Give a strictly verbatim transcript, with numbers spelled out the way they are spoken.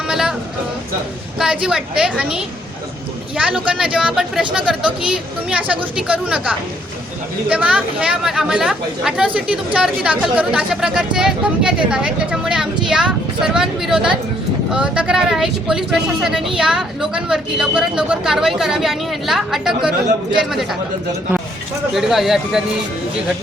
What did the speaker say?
आम्हाला अ, काळजी वाटते आणि या लोकांना जेव्हा आपण प्रश्न करतो की तुम्ही अशा गोष्टी करू नका, तेव्हा हे आम्हा- आम्हाला अट्रॉसिटी तुमच्यावरती दाखल करून अशा प्रकारचे धमक्या देत आहेत. त्याच्यामुळे आमची या सर्वांविरोधात अ, तक्रार आहे की पोलीस प्रशासनाने या लोकांवरती लवकरात लवकर कारवाई करावी आणि ह्यांना अटक करून जेलमध्ये टाकावे. पेडगाव या ठिकाणी जी घटना.